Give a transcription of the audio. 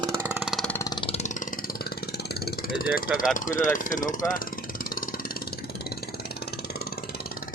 এই যে একটা ঘাট করে রাখছে নৌকা।